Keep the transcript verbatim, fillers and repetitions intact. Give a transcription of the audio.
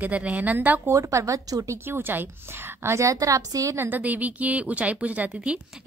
रहे हैं। नंदाकोट पर्वत चोटी की ऊंचाई, ज्यादातर आपसे नंदा देवी की ऊंचाई पूछी जाती थी।